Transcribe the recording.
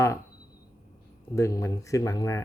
ดึงมันขึ้นมาข้างหน้า